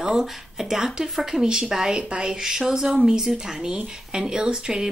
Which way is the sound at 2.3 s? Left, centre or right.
Centre.